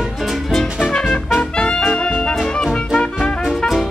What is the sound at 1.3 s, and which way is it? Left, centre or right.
Music, left.